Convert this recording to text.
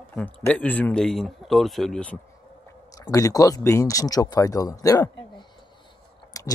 Hı. Ve üzüm de yiyin. Doğru söylüyorsun. Glikoz beyin için çok faydalı, değil mi? Evet.